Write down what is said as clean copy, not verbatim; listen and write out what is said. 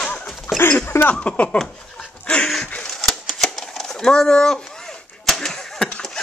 No! Murder him!